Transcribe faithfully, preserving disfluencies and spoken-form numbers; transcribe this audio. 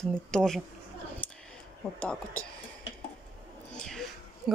Тоже. Вот так вот.